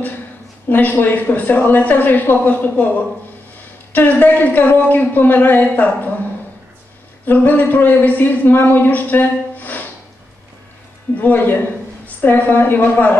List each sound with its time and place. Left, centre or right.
0.7 s speech: left
3.9 s speech: left
7.2 s speech: left
11.1 s speech: left